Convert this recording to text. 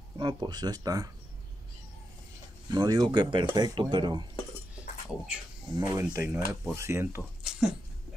No, pues ya está. No digo que perfecto, pero un 99%.